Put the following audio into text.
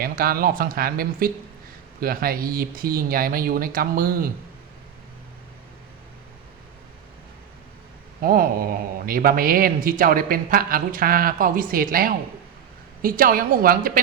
นการลอบสังหารเมมฟิสเพื่อให้อียิปต์ที่ยิ่งใหญ่มาอยู่ในกำมือ โอ้ นี่บาเมนที่เจ้าได้เป็นพระอนุชาก็วิเศษแล้ว นี่เจ้ายังมุ่งหวังจะเป็น